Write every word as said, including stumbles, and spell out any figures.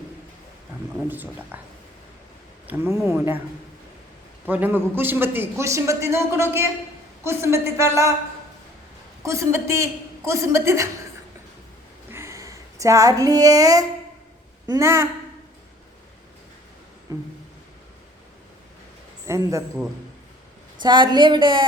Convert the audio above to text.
അമ്മ അങ്ങനെ ചൂടാ. അമ്മ മൂന പൊന്നമ്മക്ക് കുശുമ്പത്തി കുശുമ്പത്തി നോക്കണോക്കിയേ. കുസുമ്പത്തി തള്ള, കുസുമ്പത്തി കുസുമ്പത്തി. ചാർലിയേ എന്നാ എന്താ പൂ? ചാർലി എവിടെ?